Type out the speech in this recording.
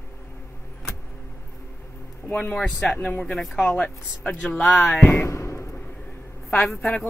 One more set and then we're going to call it a July. Five of Pentacles.